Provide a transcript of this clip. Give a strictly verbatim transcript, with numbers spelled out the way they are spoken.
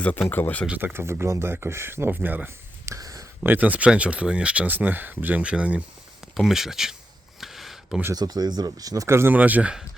Zatankować, także tak to wygląda jakoś, no w miarę. No i ten sprzęcior tutaj nieszczęsny, będziemy musieli na nim pomyśleć. Pomyśleć, co tutaj zrobić. No w każdym razie.